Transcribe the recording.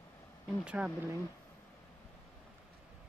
In traveling.